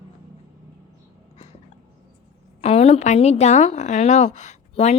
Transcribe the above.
அவனும் பண்ணிட்டான். ஆனால் 1.